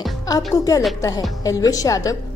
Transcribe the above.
आपको क्या लगता है, एलविश यादव?